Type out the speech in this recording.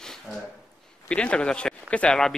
Qui dentro cosa c'è? Questa è la.